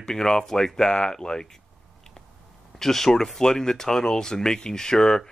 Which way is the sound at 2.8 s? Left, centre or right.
Centre.